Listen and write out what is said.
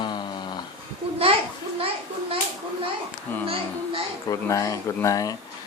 Good night, good night, good night, good night, good night, good night. Good night, good night.